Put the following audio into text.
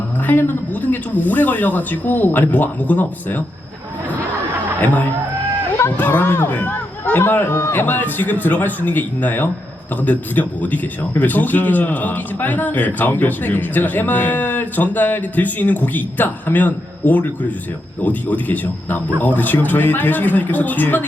하려면 모든 게 좀 오래 걸려가지고. 아니 뭐 아무거나 없어요? MR. 뭐 바람의 노래. MR 지금 들어갈 수 있는 게 있나요? 나 근데 눈이 뭐 어디 계셔? 저기 근데 진짜 계셔. 저기 지금 빨간색 네, 가운데 지금 옆에 계셔. 제가 MR 전달이 될 수 있는 곡이 있다 하면 O를 그려주세요. 어디 계셔? 나 안 보여. 근데 지금 저희 대식이사님께서 뒤에 중간에.